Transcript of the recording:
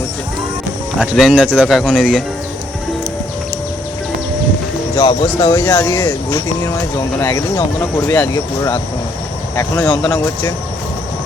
আর train যাচ্ছে দেখো এখন এদিকে। যা অবস্থা হয়েছে আজকে 2-3 দিন মানে যন্ত্রণা, একদিন যন্ত্রণা করবে আজকে পুরো রাত, এখনও যন্ত্রণা করছে।